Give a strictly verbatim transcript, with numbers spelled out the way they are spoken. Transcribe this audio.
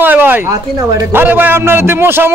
ভাই। হাতি না ভাই, আরে ভাই আপনার মশা।